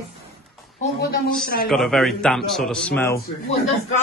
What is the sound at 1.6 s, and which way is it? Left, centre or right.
A man's voice, centre.